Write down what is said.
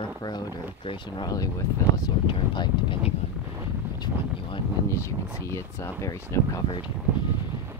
Road or Grayson Raleigh Wytheville Turnpike, depending on which one you want. And as you can see, it's very snow covered.